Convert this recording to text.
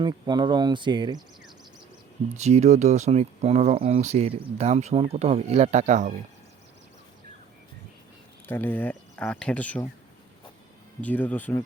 15 অংশের 0.15 অংশের দাম সমান কত হবে? এলা টাকা হবে। তাহলে 1800 0.